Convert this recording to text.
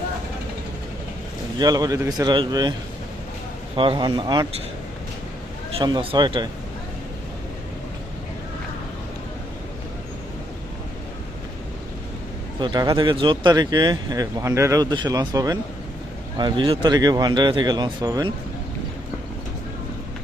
গিয়ালবাড়ি থেকে ছেড়ে আসবে ফারহান 8, সন্ধ্যা 6টায়। তো ঢাকা থেকে জোর তারিখে ভান্ডারের উদ্দেশ্যে লঞ্চ পাবেন, আর বিজোড় তারিখে ভান্ডারা থেকে লঞ্চ পাবেন।